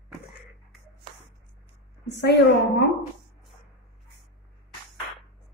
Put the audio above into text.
نصيروهم.